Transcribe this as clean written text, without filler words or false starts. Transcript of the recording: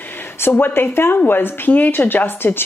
So what they found was pH adjusted to